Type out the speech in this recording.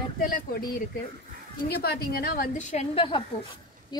வெத்தலை கொடி இருக்கு. இங்க பாத்தீங்கன்னா வந்து செண்பகப்பூ.